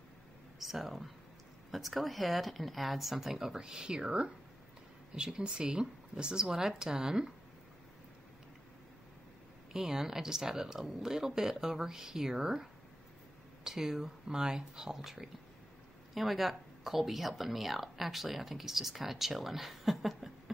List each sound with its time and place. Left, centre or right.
0.6 s speech: centre
9.7 s speech: centre
13.7 s speech: centre